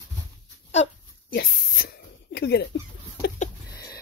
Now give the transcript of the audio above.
Oh, yes. Go get it.